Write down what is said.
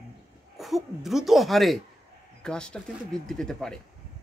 খুব দ্রুত হারে গাছটা কিন্তু বৃদ্ধি পেতে পারে।